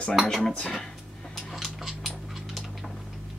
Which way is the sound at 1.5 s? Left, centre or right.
Centre.